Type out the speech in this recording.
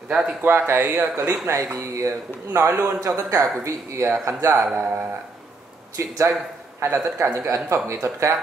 Thực ra thì qua cái clip này thì cũng nói luôn cho tất cả quý vị khán giả là truyện tranh hay là tất cả những cái ấn phẩm nghệ thuật khác.